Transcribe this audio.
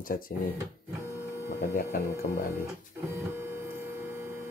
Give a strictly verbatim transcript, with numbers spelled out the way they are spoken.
Pencet sini, maka dia akan kembali.